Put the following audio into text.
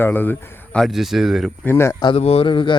ആളത് adjust ചെയ്ത് തരും. പിന്നെ അതുപോലെ ഒരു